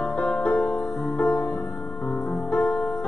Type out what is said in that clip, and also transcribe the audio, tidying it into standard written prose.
(no speech)